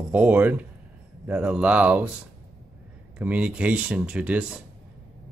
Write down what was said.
Board that allows communication to this.